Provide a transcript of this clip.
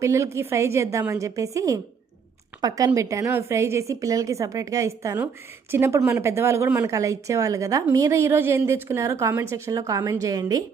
పిల్లలకి ఫ్రై చేద్దామని చెప్పేసి పక్కన పెట్టాను. అవి ఫ్రై చేసి పిల్లలకి సపరేట్గా ఇస్తాను. చిన్నప్పుడు మన పెద్దవాళ్ళు కూడా మనకు అలా ఇచ్చేవాళ్ళు కదా. మీరు ఈరోజు ఏం తెచ్చుకున్నారో కామెంట్ సెక్షన్లో కామెంట్ చేయండి.